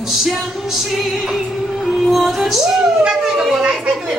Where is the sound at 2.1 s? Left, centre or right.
Centre.